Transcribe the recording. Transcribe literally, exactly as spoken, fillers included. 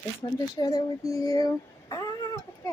Just wanted to share that with you. Ah, okay.